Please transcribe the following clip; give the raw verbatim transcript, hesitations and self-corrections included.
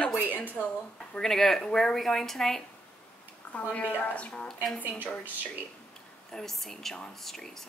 Wait until We're gonna go, where are we going tonight? Columbia, Columbia restaurant. And Saint George Street. I thought it was Saint John Street.